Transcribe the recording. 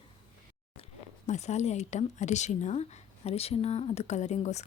ಮಸಾಲೆ ಐಟಮ್ ಅರಿಶಿನ. ಅರಿಶಿನ ಅದು ಕಲರಿಂಗೋಸ್ಕರ.